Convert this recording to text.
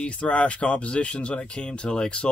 Thrash compositions when it came to like